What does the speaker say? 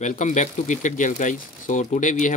Welcome back to Cricket Girl guys. So today we have